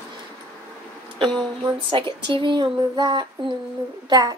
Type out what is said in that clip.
And once I get TV, I'll move that and then move that.